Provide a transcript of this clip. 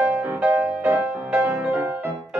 (no speech)